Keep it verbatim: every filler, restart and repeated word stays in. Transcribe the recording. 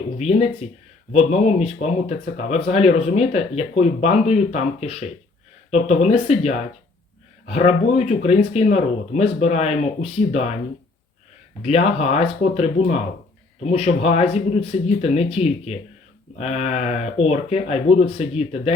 У Вінниці в одному міському Т Ц К. Ви взагалі розумієте, якою бандою там кишить? Тобто вони сидять, грабують український народ. Ми збираємо усі дані для Гаазького трибуналу. Тому що в Гаазі будуть сидіти не тільки е, орки, а й будуть сидіти.